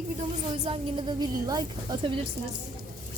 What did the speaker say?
Videomuz, o yüzden yine de bir like atabilirsiniz.